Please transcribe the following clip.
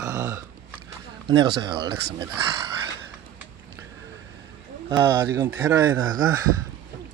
안녕하세요, 알렉스입니다. 지금 테라에다가.